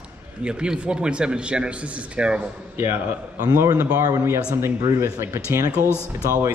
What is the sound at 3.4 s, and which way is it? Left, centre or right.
Speech, right.